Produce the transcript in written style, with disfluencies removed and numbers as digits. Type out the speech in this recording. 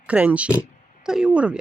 Kręci, to i urwie.